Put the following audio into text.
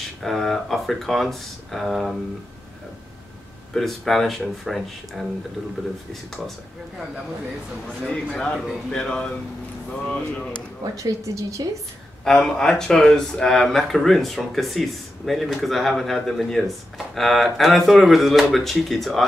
Afrikaans, a bit of Spanish and French, and a little bit of isiXhosa. Creo que hablamos de eso, ¿no? Sí, claro, pero no. What treat did you choose? I chose macaroons from Cassis, mainly because I haven't had them in years. And I thought it was a little bit cheeky to ask.